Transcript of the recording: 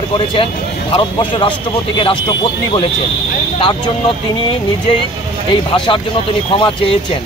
করেছেন, ভারতবর্ষের রাষ্ট্রপতিকে রাষ্ট্রপত্নী বলেছেন। তার জন্য তিনি নিজেই এই ভাষার জন্য তিনি ক্ষমা চেয়েছেন।